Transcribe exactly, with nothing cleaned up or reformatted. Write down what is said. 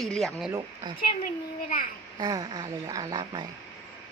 สี่เหลี่ยมไงลูก อ่ะ ใช่มันนี้ไม่ได้ อ่าอ่าเลยๆอ่าลากใหม่